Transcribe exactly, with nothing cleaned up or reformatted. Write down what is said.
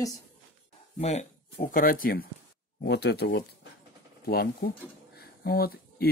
Мы укоротим вот эту вот планку. Вот. И